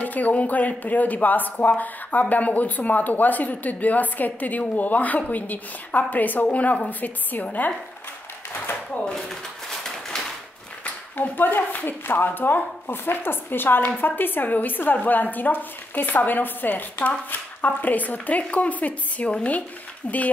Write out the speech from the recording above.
Perché comunque nel periodo di Pasqua abbiamo consumato quasi tutte e due vaschette di uova, quindi ha preso una confezione. Poi un po' di affettato, offerta speciale, infatti se avevo visto dal volantino che stava in offerta, ha preso tre confezioni di